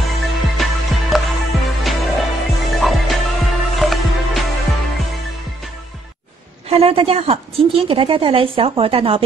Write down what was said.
Hello，大家好，今天给大家带来小伙大脑。